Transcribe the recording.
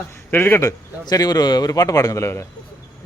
சரி, இருக்கட்டும். சரி, ஒரு பாட்டு பாடுங்க தலைவரே.